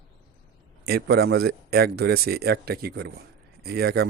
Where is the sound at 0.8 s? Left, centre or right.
Right.